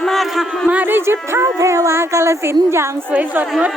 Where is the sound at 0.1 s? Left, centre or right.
Centre.